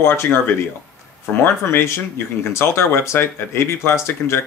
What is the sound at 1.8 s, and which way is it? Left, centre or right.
Speech, left.